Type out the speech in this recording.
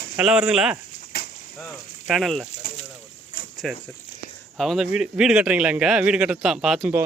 நல்லா வருதுங்களா பேனலில்? சரி சரி. அவங்க தான் வீடு கட்டுறீங்களா? இங்கே வீடு கட்டுறது தான் பார்த்துன்னு போவாங்க.